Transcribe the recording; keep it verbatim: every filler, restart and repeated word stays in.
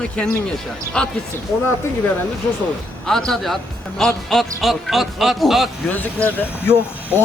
Kendin yaşa. At gitsin. Onu attın gibi herhalde çok oldu. At hadi at. At at at at at at. Gözlük nerede? Yok.